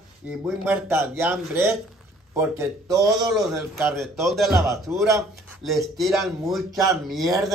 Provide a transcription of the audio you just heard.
y muy muerta de hambre, porque todos los del carretón de la basura les tiran mucha mierda.